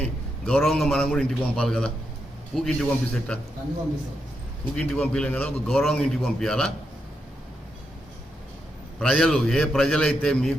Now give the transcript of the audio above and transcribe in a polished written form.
గౌరవంగా మనం కూడా ఇంటికి పంపాలి కదా. ఊకి ఇంటికి పంపిస్తేట ఊకి ఇంటికి పంపించలేం కదా, ఒక గౌరవంగా ఇంటికి పంపించాలా? ప్రజలు ఏ ప్రజలైతే మీ